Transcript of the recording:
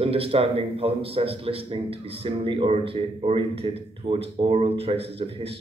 Understanding palimpsest listening to be similarly oriented towards oral traces of history.